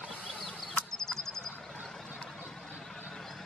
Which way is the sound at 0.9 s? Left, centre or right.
Centre.